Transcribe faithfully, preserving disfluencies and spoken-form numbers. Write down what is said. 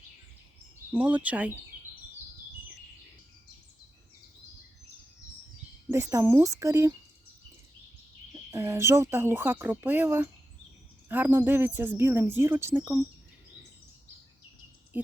Молочай. Десь там мускарі, жовта глуха кропива, гарно дивиться з білим зірочником. І